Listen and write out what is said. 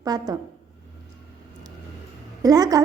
பார்த்தோம். இதில்.